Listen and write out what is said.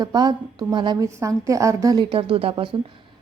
पहा, तुम्हाला मी सांगते, अर्धा लिटर दुधापासून.